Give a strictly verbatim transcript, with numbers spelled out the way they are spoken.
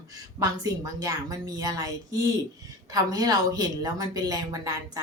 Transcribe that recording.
บางสิ่งบางอย่างมันมีอะไรที่ทำให้เราเห็นแล้วมันเป็นแรงบันดาลใจ